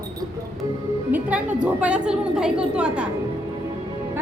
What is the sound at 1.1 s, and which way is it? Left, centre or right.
A woman's voice, centre.